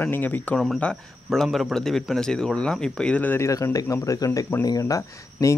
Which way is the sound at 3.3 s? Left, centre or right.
Left.